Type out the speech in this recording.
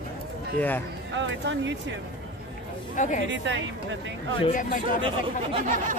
Yeah. Oh, it's on YouTube. Okay. You need the thing? Oh, yeah, my daughter's like, how could you not?